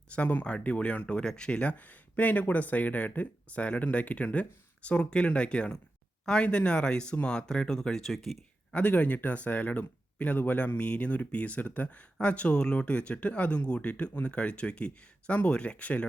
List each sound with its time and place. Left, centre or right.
0.1 s speech: left; by 8.4 s centre
8.7 s speech: left